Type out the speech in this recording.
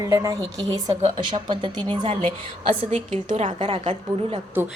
नाही की हे सगळं अशा पद्धतीने झालं आहे, असं देखील तो रागारागात बोलू लागतो.